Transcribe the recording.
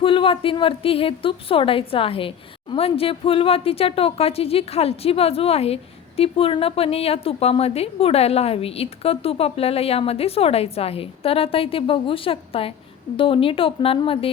फुलवातींवरती हे तूप सोडायचं आहे. म्हणजे फुलवातीच्या टोकाची जी खालची बाजू आहे ती पूर्णपणे या तुपामध्ये बुडायला हवी, इतकं तूप आपल्याला यामध्ये सोडायचं आहे. तर आता इथे बघू शकताय दोन्ही टोपणांमध्ये.